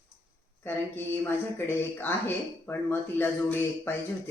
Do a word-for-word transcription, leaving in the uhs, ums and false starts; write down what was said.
कारण की माझ्याकडे एक आहे, पण मग तिला जोडी एक पाहिजे होती.